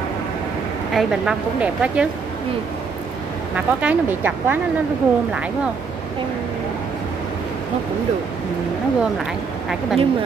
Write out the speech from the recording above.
Ê, bình bông cũng đẹp quá chứ. Ừ. Mà có cái nó bị chặt quá, nó gom lại phải không? Em nó cũng được. Ừ, nó gom lại. Tại cái bình. Nhưng mà.